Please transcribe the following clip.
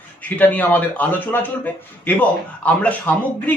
সেটা নিয়ে আমাদের আলোচনা চলবে এবং আমরা সামগ্রিক।